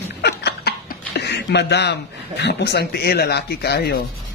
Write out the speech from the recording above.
Madam, tapos ang tiil lalaki kaayo.